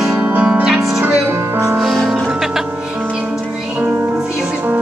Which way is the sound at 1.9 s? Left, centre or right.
Centre.